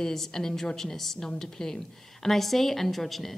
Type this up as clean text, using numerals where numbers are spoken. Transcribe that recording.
Is an androgynous nom de plume. And I say androgynous.